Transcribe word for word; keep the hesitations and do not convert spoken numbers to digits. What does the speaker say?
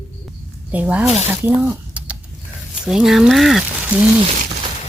ได้ว้าวแล้วค่ะพี่น้อง สวยงามมาก นี่